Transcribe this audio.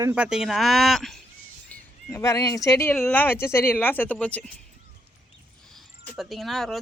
பார்த்தீங்கன்னா இங்கே பாருங்கள், எங்கள் செடியெல்லாம் வச்ச செடியெல்லாம் செத்து போச்சு. பார்த்தீங்கன்னா.